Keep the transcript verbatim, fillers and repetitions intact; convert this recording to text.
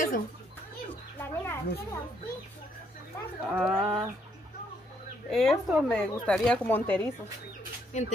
Eso. Ah, esto me gustaría como enterizo.